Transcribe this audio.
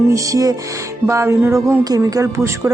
মিশিয়ে বা বিভিন্ন রকম কেমিক্যাল পুশ করে।